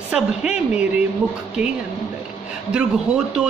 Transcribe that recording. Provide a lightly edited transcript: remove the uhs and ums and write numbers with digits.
सब है मेरे मुख के अंदर। दृग हो तो।